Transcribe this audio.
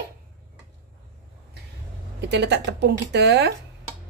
Kita letak tepung kita.